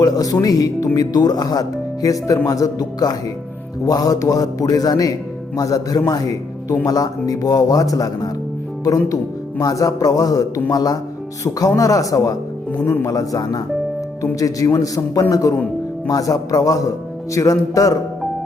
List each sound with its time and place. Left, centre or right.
0.0 s speech: left
12.8 s speech: left
13.1 s speech: left